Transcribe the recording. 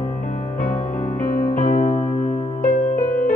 (no speech)